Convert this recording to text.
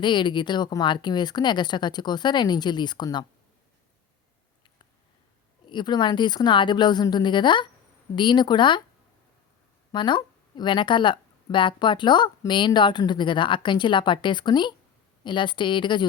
7 గీతలు ఒక మార్కింగ్ వేసుకుని ఎగస్ట్రా ఖర్చు కోసం 2 ఇంచులు తీసుకుందాం. ఇప్పుడు మనం తీసుకున్న ఆది బ్లౌజ్ ఉంటుంది కదా, దీన్ని కూడా మనం వెనకాల బ్యాక్ పార్ట్లో మెయిన్ డాట్ ఉంటుంది కదా, అక్కడి నుంచి ఇలా పట్టేసుకుని ఇలా స్ట్రైట్గా.